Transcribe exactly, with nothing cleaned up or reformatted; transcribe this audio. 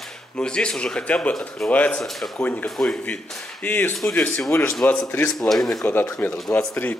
Но здесь уже хотя бы открывается какой-никакой вид. И студия всего лишь двадцать три с половиной квадратных метра. двадцать три.